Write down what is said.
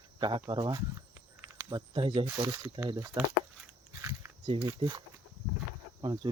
का करवा, બધા જ પરિસ્થિતિ आहे દોસ્તા જેવી હતી પણ.